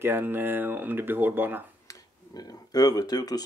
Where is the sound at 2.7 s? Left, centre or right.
Left.